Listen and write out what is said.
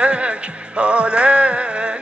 Hale.